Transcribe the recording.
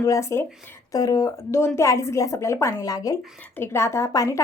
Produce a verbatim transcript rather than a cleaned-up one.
असले तर दोन ते अडीच ग्लास आपल्याला पाणी लागेल. तर इकडं आता पाणी टाक.